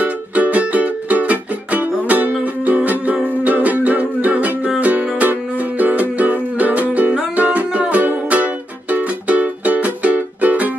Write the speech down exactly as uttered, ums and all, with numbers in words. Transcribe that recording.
Oh, no, no, no, no, no, no, no, no, no, no, no, no, no, no, no.